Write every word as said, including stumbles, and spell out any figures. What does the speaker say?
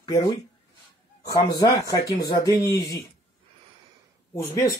Первый. Хамза Хакимзаде Ниязи. Узбекский.